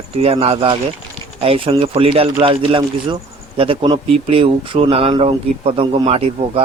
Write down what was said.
Bacteria না লাগে। এর সঙ্গে ফলিডল ব্রাশ দিলাম কিছু, যাতে কোনো পিঁপড়ে, উকসু, নানান রকম কীটপতঙ্গ, মাটির পোকা।